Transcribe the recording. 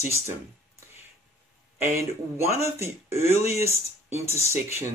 System. And one of the earliest intersections